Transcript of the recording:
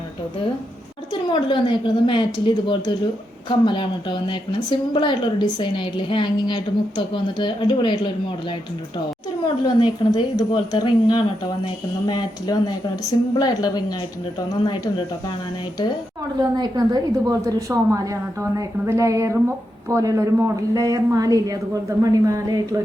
കേട്ടോ ഇത്. അടുത്തൊരു മോഡൽ വന്നേക്കുന്നത് മാറ്റിൽ ഇതുപോലത്തെ ഒരു കമ്മലാണ് കേട്ടോ വന്നേക്കുന്നത്. സിമ്പിൾ ആയിട്ടുള്ള ഒരു ഡിസൈൻ ആയിട്ടുള്ള ഹാങ്ങിങ് ആയിട്ട് മുത്തൊക്കെ വന്നിട്ട് അടിപൊളിയായിട്ടുള്ള ഒരു മോഡലായിട്ടുണ്ട് കേട്ടോ. അടുത്തൊരു മോഡൽ വന്നേക്കുന്നത് ഇതുപോലത്തെ റിംഗ് ആണ് കേട്ടോ വന്നേക്കുന്നത്. മാറ്റിൽ വന്നേക്കുന്ന ഒരു സിമ്പിൾ ആയിട്ടുള്ള റിംഗ് ആയിട്ടുണ്ട് കേട്ടോ. നന്നായിട്ടുണ്ട് കേട്ടോ കാണാനായിട്ട്. മോഡൽ വന്നേക്കുന്നത് ഇതുപോലത്തെ ഒരു ഷോമാലയാണ് കേട്ടോ വന്നേക്കുന്നത്. ലെയർ പോലെയുള്ള ഒരു മോഡൽ, ലെയർ മാലയില്ലേ, അതുപോലത്തെ മണിമാലയായിട്ടുള്ള.